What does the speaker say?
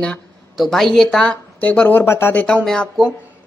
तो भाई ये था, तो एक बार और बता देता हूँ मैं आपको।